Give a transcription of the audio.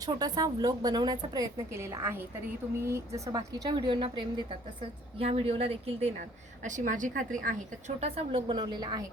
छोटासा व्लॉग बनवण्याचा प्रयत्न केलेला आहे. तरीही तुम्ही जसं बाकीच्या व्हिडिओंना प्रेम देता तसंच ह्या व्हिडिओला देखील देणार अशी माझी खात्री आहे. तर छोटासा व्लॉग बनवलेला आहे.